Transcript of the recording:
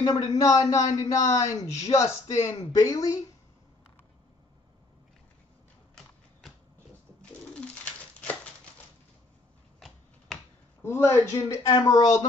Number to 999, Justin Bailey. Justin Bailey. Legend Emerald,